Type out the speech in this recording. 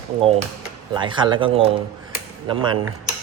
งง หลายคันแล้วก็งง น้ำมัน